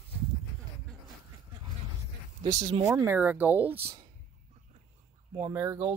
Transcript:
This is more marigolds. More marigolds.